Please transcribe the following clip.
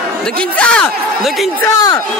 До кінця! До кінця!